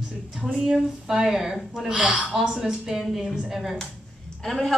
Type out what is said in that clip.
Plutonium Fire, one of the awesomest band names ever. And I'm going to help.